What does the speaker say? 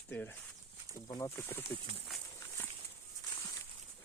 4. Це 12:30.